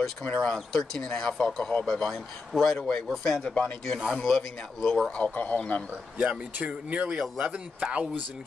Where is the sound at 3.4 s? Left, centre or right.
Left.